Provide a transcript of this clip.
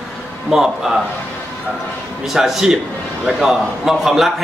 มอบ วิชาชีพ และก็มอบความรัก